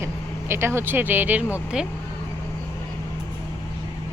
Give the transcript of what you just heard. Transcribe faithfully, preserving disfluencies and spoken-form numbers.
এটা হচ্ছে রেডের মধ্যে।